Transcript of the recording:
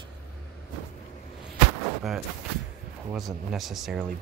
But it wasn't necessarily